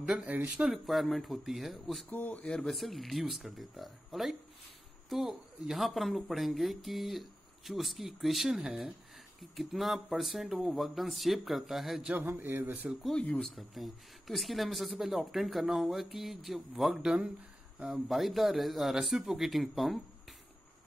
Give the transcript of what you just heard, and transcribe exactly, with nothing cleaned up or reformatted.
Done additional requirement होती है उसको air vessel reduce कर देता है। ऑलराइट, तो यहाँ पर हम लोग पढ़ेंगे कि जो उसकी इक्वेशन है कि कितना परसेंट वो work done save करता है जब हम एयर वेसल को यूज करते हैं। तो इसके लिए हमें सबसे पहले ऑब्टेन करना होगा कि जो work done by the reciprocating pump।